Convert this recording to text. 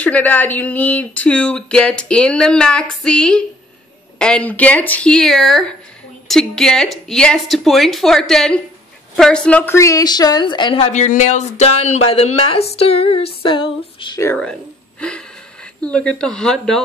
Trinidad, you need to get in the maxi and get here to get, yes, to Point Fortin Personal Creations and have your nails done by the master herself, Sharon. Look at the hot dog.